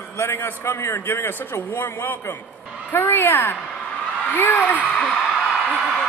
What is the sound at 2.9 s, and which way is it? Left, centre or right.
A man's voice, left.